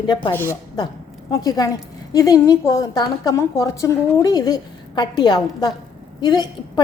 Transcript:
ഇതിന്റെ പരുവം ഇതാ നോക്കിക്കാണി. ഇത് ഇനി തണുക്കുമ്പം കുറച്ചും കൂടി ഇത് കട്ടിയാവും. ഇതാ ഇത്.